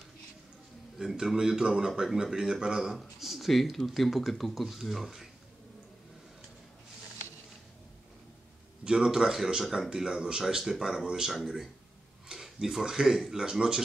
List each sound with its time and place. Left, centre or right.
0.9 s speech: centre
8.8 s speech: centre